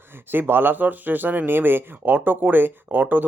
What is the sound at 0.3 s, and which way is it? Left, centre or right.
Speech, right.